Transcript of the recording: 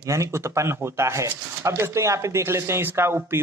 यानी उत्पन्न होता है। अब दोस्तों यहाँ पे देख लेते हैं इसका उपयोग।